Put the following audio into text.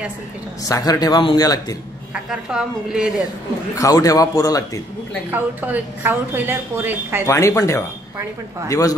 असेल ते ठेवा. साखर ठेवा, मुंग्या लागतील. साखर ठेवा, मुगले देत. खाऊ ठेवा, पोरं लागतील. खाऊ ठेवल्यावर पोरे खाय. पाणी पण ठेवा. पाणी पण ठेवा. दिवसभर.